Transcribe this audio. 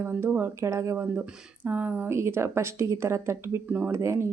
ಒಂದು ಕೆಳಗೆ ಒಂದು. ಈ ಥರ ಫಸ್ಟಿಗೆ ಈ ಥರ ತಟ್ಬಿಟ್ಟು ನೋಡಿದೆ.